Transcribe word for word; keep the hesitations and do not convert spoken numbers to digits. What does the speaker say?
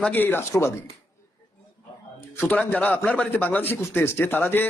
এই রাষ্ট্রবাদী। সুতরাং যারা আপনার বাড়িতে বাংলাদেশি খুঁজতে এসছে, তারা যে।